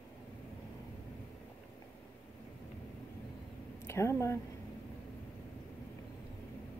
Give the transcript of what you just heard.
Come on.